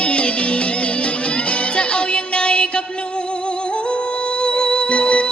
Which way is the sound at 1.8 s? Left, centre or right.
Left.